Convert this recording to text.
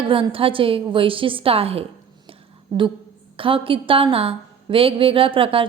ग्रंथाचे वैशिष्ट्य आहे. दुःखितांना वेगवेगळ्या प्रकारच्या.